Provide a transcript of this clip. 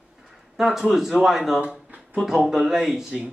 那除此之外呢，不同的类型。